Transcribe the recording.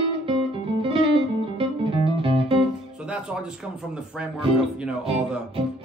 So that's all just coming from the framework of, you know, all the